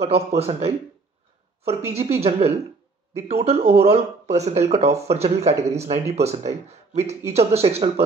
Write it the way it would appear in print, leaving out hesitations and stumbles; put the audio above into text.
Cutoff percentile. For PGP General, the total overall percentile cutoff for general category is 90 percentile, with each of the sectional